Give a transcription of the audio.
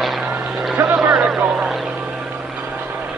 To the vertical.